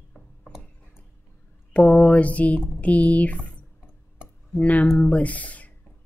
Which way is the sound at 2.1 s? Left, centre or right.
Left.